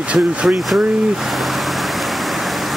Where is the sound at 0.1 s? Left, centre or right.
Centre.